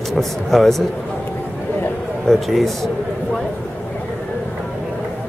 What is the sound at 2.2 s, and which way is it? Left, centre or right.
Speech, centre.